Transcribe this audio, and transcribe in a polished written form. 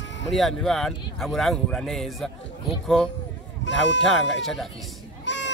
Muri ya mibano aburangura neza, kuko ntawutanga ico adafise.